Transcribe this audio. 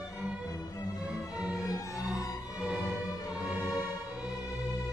(no speech)